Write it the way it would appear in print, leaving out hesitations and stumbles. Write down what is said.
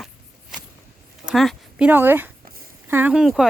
ฮะพี่น้องเอ้ย หาหูข่อย